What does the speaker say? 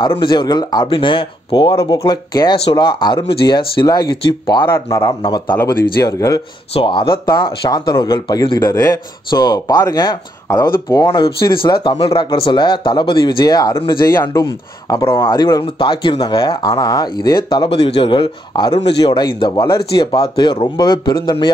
அருண் விஜய் அவர்கள் அப்படின்னு போகிற போக்கில் கேஷுவலாக அருண் விஜயை சிலாகிச்சு பாராட்டினாராம் நம்ம தளபதி விஜய் அவர்கள். ஸோ அதைத்தான் சாந்தன் அவர்கள் பகிர்ந்துக்கிட்டாரு. ஸோ பாருங்க, அதாவது போன வெப்சீரிஸில் தமிழ் ராக்கர்ஸில் தளபதி விஜயை அருண் விஜய் அண்டும் அப்புறம் அறிவழகன் தாக்கியிருந்தாங்க. ஆனால் இதே தளபதி விஜய் அவர்கள் அருண் விஜயோட இந்த வளர்ச்சியை பார்த்து ரொம்பவே பெருந்தன்மையாக